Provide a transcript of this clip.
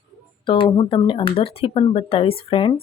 તો હું તમને અંદરથી પણ બતાવીશ ફ્રેન્ડ્સ.